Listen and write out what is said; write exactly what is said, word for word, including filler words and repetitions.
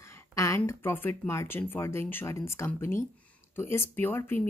and profit margin for the insurance company. तो इस pure premium.